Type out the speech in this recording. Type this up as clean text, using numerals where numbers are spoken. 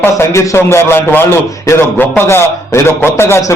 సంగీత్ సోమ్ గారు లాంటి వాళ్ళు ఏదో గొప్పగా ఏదో కొత్తగా.